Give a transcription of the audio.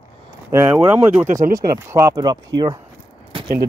And what I'm going to do with this, I'm just going to prop it up here in the